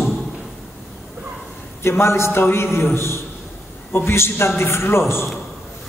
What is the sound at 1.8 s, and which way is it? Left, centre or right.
A man's voice, left.